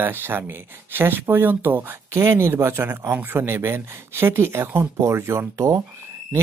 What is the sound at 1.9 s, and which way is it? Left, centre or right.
Speech, right.